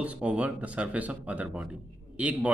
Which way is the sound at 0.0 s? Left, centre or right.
Centre.